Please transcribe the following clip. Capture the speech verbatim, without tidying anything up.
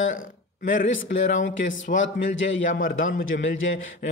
मैं रिस्क ले रहा हूँ कि स्वात मिल जाए या मर्दान मुझे मिल जाए।